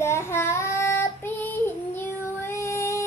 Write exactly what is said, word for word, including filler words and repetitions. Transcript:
Happy New Year.